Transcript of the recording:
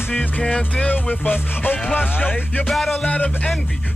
Can't deal with us. Oh, plus, yo, you battle out of envy.